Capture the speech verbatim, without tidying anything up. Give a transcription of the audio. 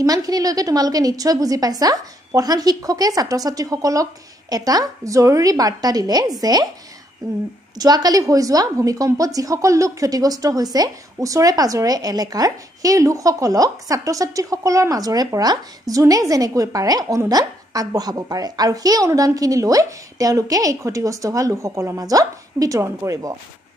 ইমানখিনিলৈকে তোমালোকে নিশ্চয় বুজি পাইছা। প্ৰধান শিক্ষকে ছাত্ৰ ছাত্ৰীসকলক এটা জৰুৰী বাৰ্তা দিলে যে যোৱাকালি হৈ যোৱা ভূমিকম্পত যিসকল লোক ক্ষতিগ্ৰস্ত হৈছে ওচৰে পাজৰে এলেকাৰ, সেই লোকসকলক ছাত্ৰ ছাত্ৰীসকলৰ মাজৰে পৰা যোনে যেনেকৈ পাৰে অনুদান আগবঢ়াব পাৰে আৰু সেই অনুদানখিনি লৈ তেওঁলোকে এই ক্ষতিগ্ৰস্ত হোৱা লোকসকলৰ মাজত বিতৰণ কৰিব।